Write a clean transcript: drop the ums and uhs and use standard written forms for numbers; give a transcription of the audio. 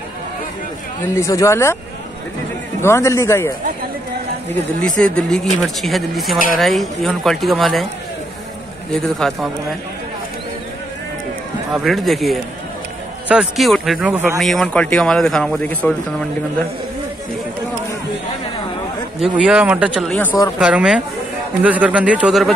दिल्ली से जो वाला दोनों दिल्ली का ही है। देखिए दिल्ली से, दिल्ली की मिर्ची है, दिल्ली से माल आ रहा है, ये क्वालिटी का माल है। देखिए दिखाता हूँ आपको मैं, आप रेट देखिए सर, इसकी रेट में कोई फर्क नहीं है, वन क्वालिटी का माल दिखा रहा हूँ आपको। देखिए 100 रुपये मंडी के अंदर। देखिए देखिए भैया मटर चल रही है 100 रुपये में, इंदौर से करके 14 रुपये।